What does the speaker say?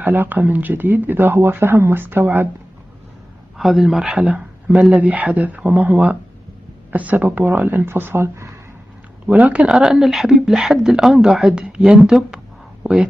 العلاقة من جديد إذا هو فهم واستوعب هذه المرحلة، ما الذي حدث وما هو السبب وراء الانفصال. ولكن أرى أن الحبيب لحد الآن قاعد يندب.